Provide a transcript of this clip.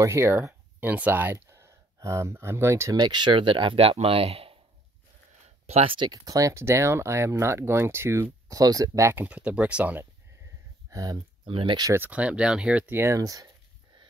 Here inside, I'm going to make sure that I've got my plastic clamped down. I am not going to close it back and put the bricks on it. I'm going to make sure it's clamped down here at the ends.